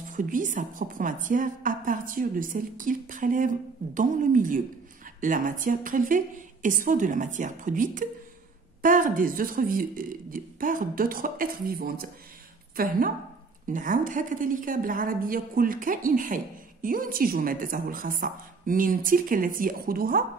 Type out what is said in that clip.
Produit sa propre matière à partir de celle qu'il prélève dans le milieu. La matière prélevée est soit de la matière produite par d'autres êtres vivants. فهنا نعاودها كذلك بالعربية: كل كائن حي ينتج مادته الخاصة من تلك التي يأخذها.